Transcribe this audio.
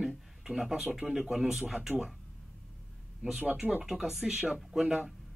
Tunapaswa tuende kwa nusu hatua, nusu hatua kutoka C sharp kwenda.